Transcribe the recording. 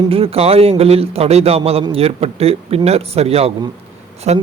இன்று காரியங்களில் தடை தாமதம் ஏற்பட்டு பின்னர் சரியாகும்.